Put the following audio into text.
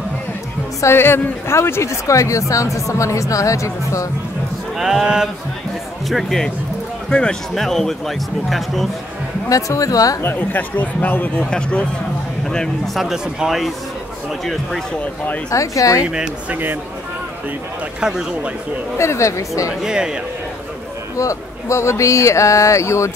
So, how would you describe your sound to someone who's not heard you before? It's tricky. It's pretty much just metal with like some orchestrals. Metal with what? Like orchestrals, metal with orchestrals. And then Sam does some highs, some like Judas Priest sort of highs. Okay. Screaming, singing. So you, like covers all like sort of. Bit of everything. All of it. Yeah. What would be your